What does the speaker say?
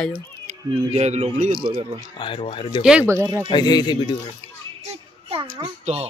जय लोमड़ी बगर रहा। आयरो आयरो देखो। एक बगर रहा। इथे इथे वीडियो है। कुत्ता।